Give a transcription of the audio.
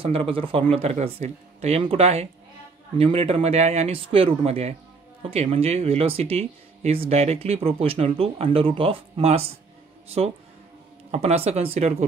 संदर्भात जर फॉर्म्युला तयार करायचा असेल तर एम कुठं आहे? न्युमिरेटरमध्ये आहे आणि स्क्वेअर रूटमध्ये आहे. ओके, म्हणजे velocity is directly proportional to under root of mass. So आपण असं कन्सिडर करू.